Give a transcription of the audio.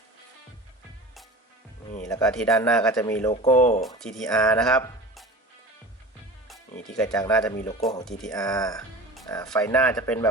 นี่แล้วก็ที่ด้านหน้าก็จะมีโลโก้ GTR นะครับ นี่ที่กระจังหน้าจะมีโลโก้ของ GTR ไฟหน้าจะเป็นแบบ